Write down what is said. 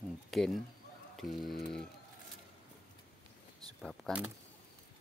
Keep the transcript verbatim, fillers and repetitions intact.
Mungkin disebabkan.